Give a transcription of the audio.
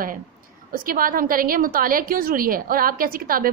है। उसके बाद हम करेंगे मुतालिया क्यों ज़रूरी है और आप कैसी किताबें।